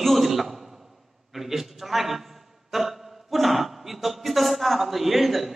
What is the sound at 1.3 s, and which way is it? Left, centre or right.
A man's voice, centre.